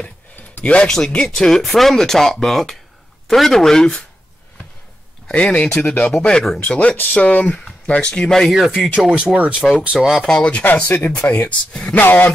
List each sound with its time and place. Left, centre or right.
0.7 s speech: left
5.3 s speech: centre
6.1 s speech: centre
6.8 s speech: left; by 8.6 s centre
8.6 s speech: centre
9.1 s speech: centre
9.6 s speech: centre
10.2 s speech: centre
10.6 s speech: left
10.9 s speech: centre
11.2 s speech: left